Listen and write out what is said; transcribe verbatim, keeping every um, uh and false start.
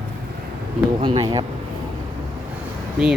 ดูข้างในครับ นี่